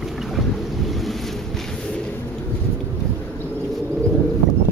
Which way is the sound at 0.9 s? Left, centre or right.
Centre.